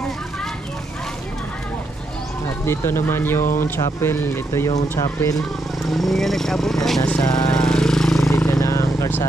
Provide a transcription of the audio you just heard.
At dito naman yung chapel. Ito yung chapel. Hindi nga nag-abot. Nasa gilid na ng kalsada.